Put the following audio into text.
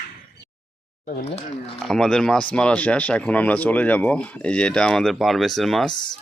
আমাদের মাছ মারা শেষ, এখন আমরা চলে যাব। এই যে এটা আমাদের পারভেজের মাছ।